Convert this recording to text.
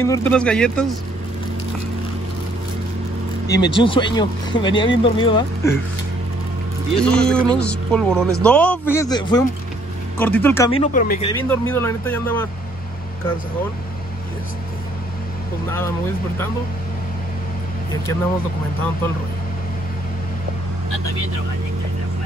Ahorita unas galletas. Y me eché un sueño. Venía bien dormido, ¿verdad? Y unos polvorones. No, fíjese, fue un cortito el camino, pero me quedé bien dormido. La neta ya andaba cansadón. Y pues nada, me voy despertando. Y aquí andamos documentando todo el rollo. Anda bien drogadicto.